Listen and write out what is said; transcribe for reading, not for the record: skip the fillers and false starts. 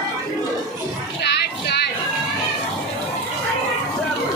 Sad, sad.